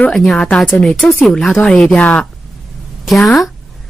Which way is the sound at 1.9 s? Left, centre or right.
Left.